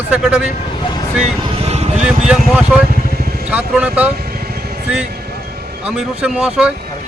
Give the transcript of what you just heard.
Secretary Shri Dilip Reang মহাশয়, ছাত্রনেতা শ্রী আমির হোসেন মহাশয়।